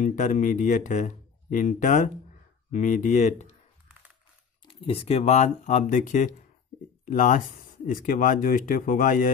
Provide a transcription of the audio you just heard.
Intermediate है, intermediate. इसके बाद आप देखिए लास्ट, इसके बाद जो स्टेप होगा ये।